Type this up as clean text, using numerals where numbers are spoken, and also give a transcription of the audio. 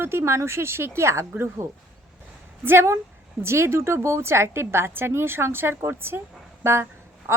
প্রতি মানুষের সে কি আগ্রহ! যেমন যে দুটো বউ চারটে বাচ্চা নিয়ে সংসার করছে, বা।